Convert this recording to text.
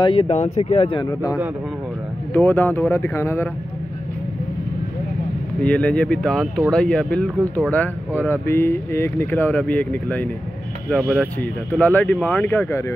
ये दांत से क्या जानवर? दांत हो रहा है, दो दांत हो रहा है, दिखाना ज़रा। ये लें जी, अभी दांत तोड़ा ही है, बिल्कुल तोड़ा है, और अभी एक निकला और अभी एक निकला ही नहीं। ज़बरदस्त चीज़ है। तो लाला डिमांड क्या कर रहे हो?